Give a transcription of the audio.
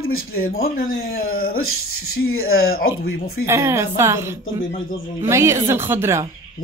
مشكلة، المهم يعني رش شيء عضوي مفيد، يعني ما يضر التربة، ما يضر، ما يأذي الخضرة.